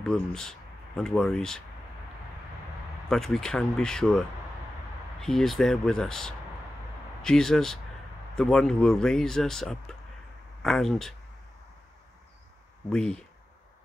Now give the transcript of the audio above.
Problems and worries. But we can be sure He is there with us. Jesus, the one who will raise us up, and we.